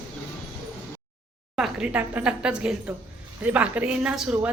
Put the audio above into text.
भाकरी टाकता टाकताच गेलतो, म्हणजे भाकरी ना सुरुवात.